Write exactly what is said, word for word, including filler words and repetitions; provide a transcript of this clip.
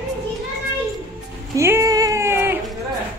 ये।